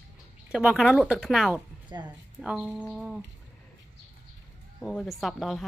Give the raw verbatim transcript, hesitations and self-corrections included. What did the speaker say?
ចុះបងខាងនោះលក់ទឹកត្នោត ចា អូអូយប្រសពដល់។